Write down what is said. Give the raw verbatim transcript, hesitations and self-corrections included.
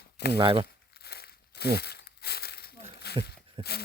ยุ่งหลายปะ ยุ่ง